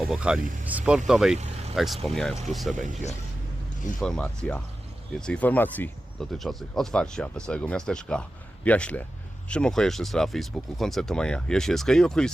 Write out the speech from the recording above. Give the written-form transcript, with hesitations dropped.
Obok hali sportowej. Tak jak wspomniałem, wkrótce będzie informacja, więcej informacji dotyczących otwarcia Wesołego Miasteczka w Jaśle. Szymon Konieczny, strona Facebooku, Koncertomania Jasielska i okolice.